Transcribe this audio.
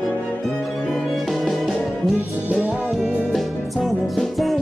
見つめ合うその視線。